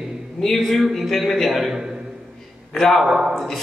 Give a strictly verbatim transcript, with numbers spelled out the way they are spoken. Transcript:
Nível intermediário. Grau de.